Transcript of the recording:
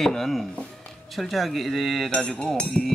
는 철저하게 이래 가지고 이.